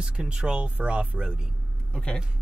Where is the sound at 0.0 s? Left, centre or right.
Centre.